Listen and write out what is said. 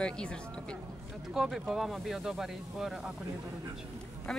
Je izrazito bitno. Tko bi po vama bio dobar izbor ako nije Turudić? Pa.